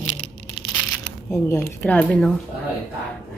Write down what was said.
Ayan guys, grabe no.